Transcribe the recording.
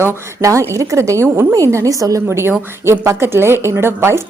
நான் இருக்கிறதையும் உண்மையும் தானே சொல்ல முடியும். என் பக்கத்துல என்னோட வைஃப்.